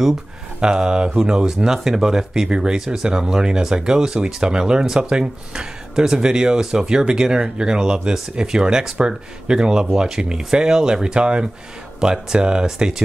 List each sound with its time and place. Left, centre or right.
0.6 s speech: centre